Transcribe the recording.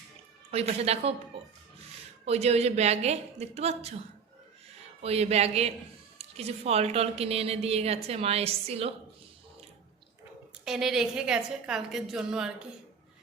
ওই পাশে দেখো, ওই যে ব্যাগে দেখতে পাচ্ছ, ওই যে ব্যাগে কিছু ফল টল কিনে এনে দিয়ে গেছে, মা এসছিল, এনে রেখে গেছে কালকের জন্য আর কি।